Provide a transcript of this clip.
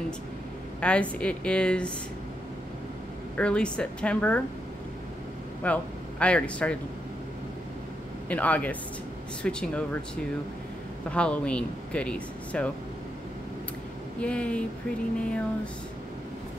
And as it is early September, well, I already started in August switching over to the Halloween goodies. So, yay, pretty nails.